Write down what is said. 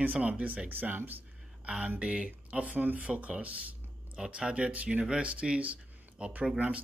Some of these exams, and they often focus or target universities or programs.